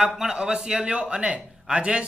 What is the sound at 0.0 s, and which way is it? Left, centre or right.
Speech, centre.